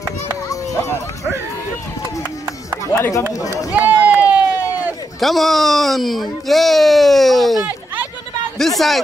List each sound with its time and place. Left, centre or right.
3.0 s speech: left
3.7 s run: right
5.2 s speech: centre
7.6 s a sound: right
8.5 s speech: centre